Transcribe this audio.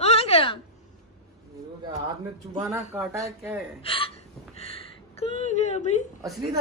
कहाँ गया? हाथ में चुबाना काटा है क्या है? कहाँ गया भाई? असली।